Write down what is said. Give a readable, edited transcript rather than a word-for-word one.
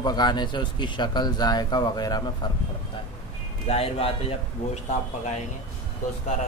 पकाने से उसकी शक्ल, जायका वगैरह में फ़र्क पड़ता है। ज़ाहिर बात है जब गोश्त आप पकाएंगे तो उसका।